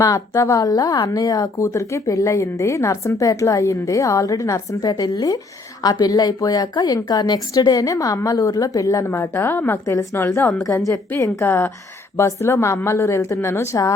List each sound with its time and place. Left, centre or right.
0.0 s a woman's voice: left
9.0 s a woman's voice: left
9.8 s a woman's voice: left
10.2 s a woman's voice: left